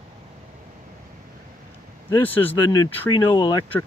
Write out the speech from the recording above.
This is the Neutrino electric